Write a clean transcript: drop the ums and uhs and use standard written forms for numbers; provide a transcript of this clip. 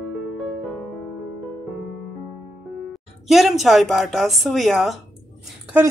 Yarım çay bardağı sıvı yağ.